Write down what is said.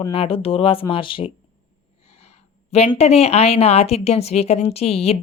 ఉన్నాడు దూర్వాస మహర్షి. వెంటనే ఆయన ఆతిథ్యం స్వీకరించి.